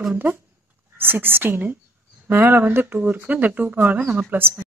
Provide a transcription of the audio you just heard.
வந்து 16, மேலே வந்து 2 இருக்குது. இந்த 2 பாலை நம்ம ப்ளஸ் பண்ணி.